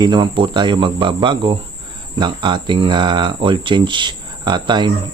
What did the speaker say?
Hindi naman po tayo magbabago ng ating oil change time.